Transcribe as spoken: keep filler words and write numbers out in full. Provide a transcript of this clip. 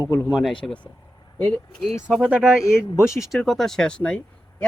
মুকুল হুমানে এসে গেছে। এর এই সফেদাটা, এর বৈশিষ্ট্যের কথা শেষ নাই।